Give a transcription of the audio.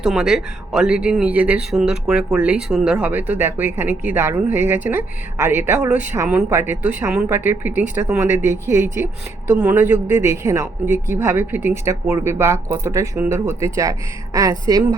তোমাদের অলরেডি নিজেদের সুন্দর করে করলেই সুন্দর হবে। তো দেখো এখানে কি দারুণ হয়ে গেছে না। আর এটা হলো সামন পাটের। তো সামন পাটের ফিটিংসটা তোমাদের দেখিয়েছি, তো মনোযোগ দিয়ে দেখে নাও যে কিভাবে ফিটিংসটা করবে বা কতটা সুন্দর হতে চায়। হ্যাঁ, সেম।